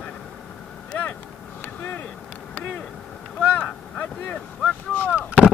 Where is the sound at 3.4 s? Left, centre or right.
Left.